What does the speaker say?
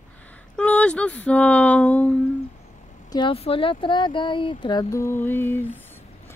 Luz do sol, que a folha traga e traduz.